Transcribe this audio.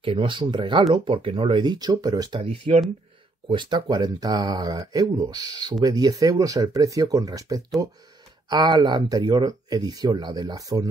Que no es un regalo, porque no lo he dicho, pero esta edición cuesta 40 euros. Sube 10 euros el precio con respecto a la anterior edición, la de la zona.